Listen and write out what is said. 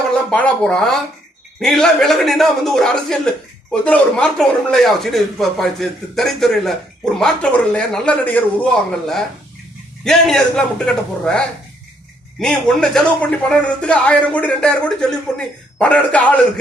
எல்லாம் பாழா போறான். நீ எல்லாம் விலகுனா வந்து ஒரு அரசியல் இதுல ஒரு மாற்றம் வரும் இல்லையா? திரைத்துறையில ஒரு மாற்றம் வரும் இல்லையா? நல்ல நடிகர் உருவாங்கல்ல. ஏன் நீ அதுக்கெல்லாம் முட்டுக்கட்டை போடுற? நீ ஒன்ன செலவு பண்ணி படம் எடுக்கிறதுக்கு 1000 கோடி 2000 கோடி செலவு பண்ணி படம் எடுக்க ஆள் இருக்கு.